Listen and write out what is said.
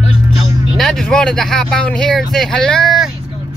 And I just wanted to hop on here and say hello.